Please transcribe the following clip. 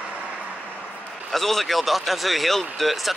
En zoals ik al dacht, hebben ze heel de set.